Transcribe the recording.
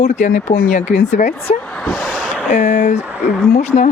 Я не пам'ятаю, як він зветься. Можна.